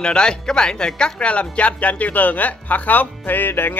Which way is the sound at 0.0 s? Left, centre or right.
Left.